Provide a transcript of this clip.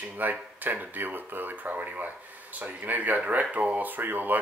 They tend to deal with BerleyPro anyway. So you can either go direct or through your